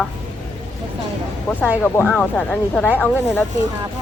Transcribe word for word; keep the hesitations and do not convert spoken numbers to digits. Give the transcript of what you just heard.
บ่ใส่ดอก บ่ใส่ก็บ่เอาซั่นอันนี้เท่าไดเอาเงินให้เราติ ห้า